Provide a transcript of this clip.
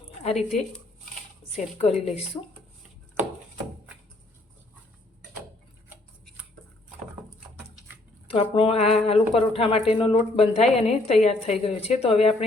આ રીતે સેટ કરી લઈશું. તો આપણો આ આલુ પરોઠા માટેનો લોટ બંધાઈ અને તૈયાર થઈ ગયો છે. તો હવે આપણે